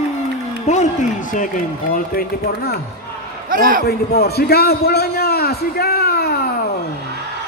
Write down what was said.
40 seconds. All 24 na. All 24. Sigaw, Bologna! Sigaw!